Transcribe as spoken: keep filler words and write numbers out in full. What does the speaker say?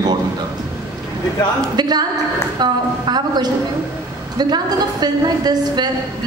Important. Vikrant? Vikrant, uh, I have a question for you. Vikrant, in a film like this where